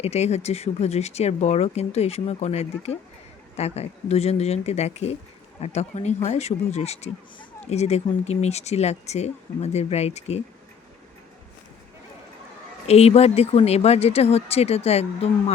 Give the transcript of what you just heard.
এটাই হচ্ছে শুভ দৃষ্টি। আর বড় কিন্তু এই সময় কনের দিকে তাকায়, দুজন দুজনকে দেখে, আর তখনই হয় শুভ দৃষ্টি। এই যে দেখুন কি মিষ্টি লাগছে আমাদের ব্রাইডকে। এইবার দেখুন, এবার যেটা হচ্ছে এটা তো একদম।